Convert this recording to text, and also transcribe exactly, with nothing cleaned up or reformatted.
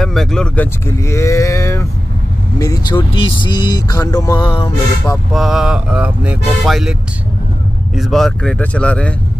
मैक्लोडगंज के लिए मेरी छोटी सी खांडोमा, मेरे पापा अपने को पायलट इस बार क्रेटा चला रहे हैं।